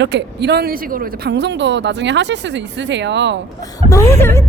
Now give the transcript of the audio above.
이렇게 이런 식으로 이제 방송도 나중에 하실 수 있으세요. 너무 재밌다.